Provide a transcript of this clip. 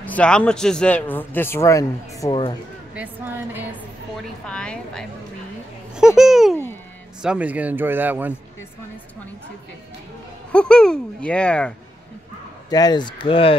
So how much is that this run for? This one is 45, I believe. Woohoo! Somebody's gonna enjoy that one. This one is $22.50. Woohoo! Yeah. That is good.